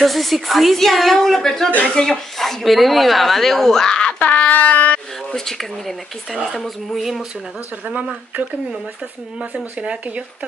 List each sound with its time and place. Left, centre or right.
0.0 s speech: centre
4.2 s a sound: left
5.3 s speech: centre
7.8 s speech: right
9.5 s speech: right